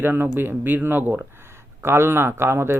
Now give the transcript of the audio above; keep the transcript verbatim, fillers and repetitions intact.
বিরানব্বই বীরনগর, কালনা আমাদের।